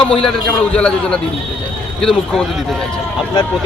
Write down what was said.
মহিলাদেরকে আমরা উজালা যোজনা দিয়ে দিতে চাই, কিন্তু মুখ্যমন্ত্রী দিতে চাইছেন। আপনার।